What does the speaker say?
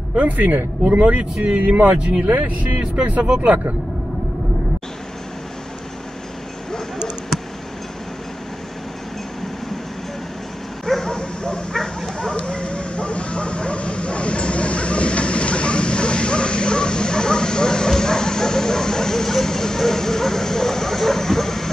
În fine, urmăriți imaginile și sper să vă placă.